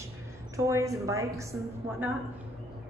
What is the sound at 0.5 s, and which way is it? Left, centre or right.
Speech, centre.